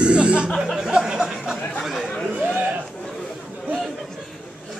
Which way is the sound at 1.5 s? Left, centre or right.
Centre.